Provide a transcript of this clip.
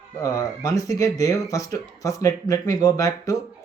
ಮನಸ್ಸಿಗೆ Dev first let me go back to.